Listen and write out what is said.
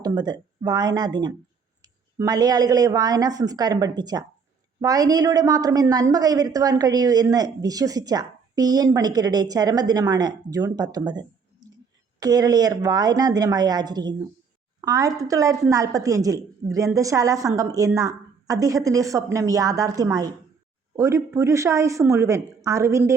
19 വായനാ ദിനം. മലയാളികളെ വായനാ സംസ്കാരം പഠിപ്പിച്ച, വായനയിലൂടെ മാത്രമേ നന്മ കൈവരുത്തുവാൻ കഴിയൂ എന്ന് വിശ്വസിച്ച PN പണിക്കരുടെ ചരമദിനമാണ് ജൂൺ 19. കേരളീയർ വായനാ ദിനമായി ആചരിക്കുന്നു. 1945-ൽ ഗ്രന്ഥശാലാ സംഘം എന്ന അദ്ദേഹത്തിന്റെ സ്വപ്നം യാഥാർത്ഥ്യമായി. ഒരു പുരുഷായുസ് മുഴുവൻ അറിവിന്റെ.